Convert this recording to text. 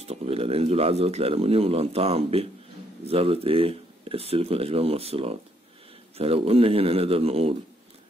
المستقبلة، لأن دول ذرة الألمنيوم اللي هنطعم به ذرة إيه؟ السيليكون أشباه الموصلات. فلو قلنا هنا نقدر نقول.